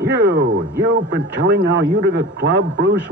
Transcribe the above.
You've been telling our Utica Club Bruce